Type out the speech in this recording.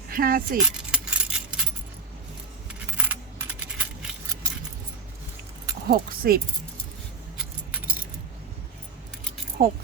50 60 6